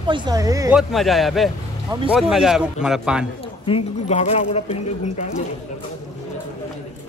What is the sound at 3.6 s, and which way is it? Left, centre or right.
Speech, left.